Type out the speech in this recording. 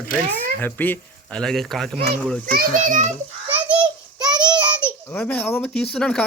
Friends happy. అలాగే కాకి మామ కూడా వచ్చేసినట్టున్నాడు. అమ్మ తీస్తున్నాను.